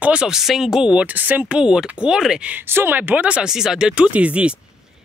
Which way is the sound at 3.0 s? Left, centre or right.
Right.